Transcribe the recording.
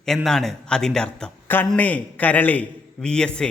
എന്നാണ് അതിന്റെ അർത്ഥം. കണ്ണേ കരളേ VSA.